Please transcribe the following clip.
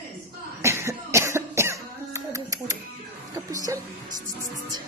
Kapusel.